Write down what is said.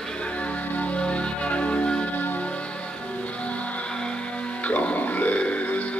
Come lay with